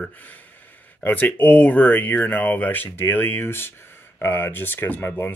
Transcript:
I would say over a year now of actually daily use, just because my blood